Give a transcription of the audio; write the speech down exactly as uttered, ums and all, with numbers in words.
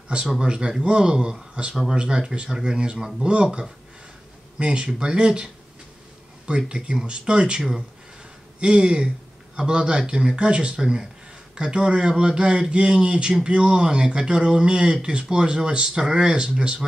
Освобождать голову, освобождать весь организм от блоков, меньше болеть, быть таким устойчивым и обладать теми качествами, которые обладают гении-чемпионы, которые умеют использовать стресс для своего.